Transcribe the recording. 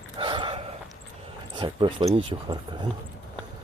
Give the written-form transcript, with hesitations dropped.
Як пройшла ніч у Харкові. Ну,